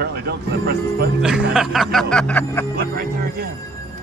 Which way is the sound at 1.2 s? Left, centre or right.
Centre.